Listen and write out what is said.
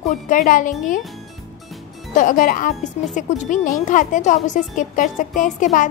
कूट कर डालेंगे। तो अगर आप इसमें से कुछ भी नहीं खाते हैं तो आप उसे स्किप कर सकते हैं। इसके बाद।